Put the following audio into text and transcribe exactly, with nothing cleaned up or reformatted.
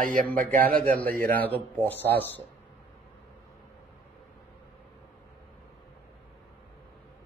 Magaalada la yidhaahdo Boosaaso.